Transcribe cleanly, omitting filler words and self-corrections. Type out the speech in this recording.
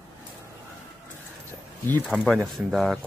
자, 이 반반이었습니다.